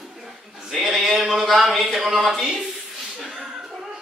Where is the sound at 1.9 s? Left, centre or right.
Centre.